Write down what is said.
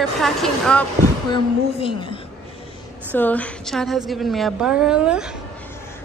We're packing up, we're moving. So Chad has given me a barrel.